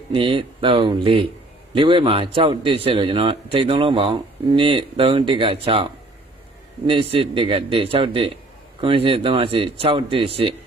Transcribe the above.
2 3 4လေးဝဲမှာ6 1 8လို့ကျွန်တော်ထိတ်သုံးလုံးပေါင်း2 3 1က6 2 8 1က1 6 1 9 8 3 8 6 1 8။